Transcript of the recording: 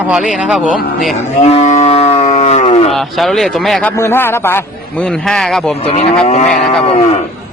พอเล่นะครับผมนี่ ชาโลเล่ตัวแม่ครับ15,000นะป๋า15,000ครับผมตัวนี้นะครับตัวแม่นะครับผม